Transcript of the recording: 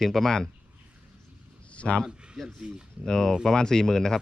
ถึงประมาณ สาม ยันสี่ โอ้ประมาณ40,000นะครับ